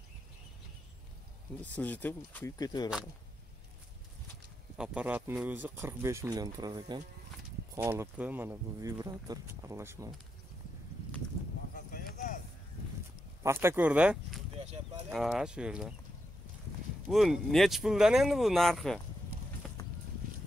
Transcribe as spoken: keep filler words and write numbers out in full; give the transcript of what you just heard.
Endi siljitib quyib ketaveradi. Apparatni o'zi qirq besh million turar ekan. Qolipi mana bu vibrator aralashma. Paxtako'rda? Ha, shu yerda. Bu nechi puldan endi bu narxi?